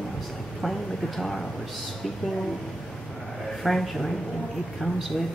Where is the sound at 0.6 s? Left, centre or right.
Centre.